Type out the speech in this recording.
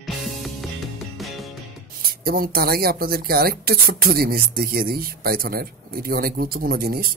এবং তার আগে আপনাদেরকে আরেকটা ছোট্ট জিনিস দেখিয়ে দিই পাইথনের, এটি অনেক গুরুত্বপূর্ণ জিনিস।